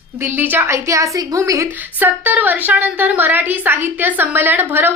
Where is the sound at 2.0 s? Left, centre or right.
Right.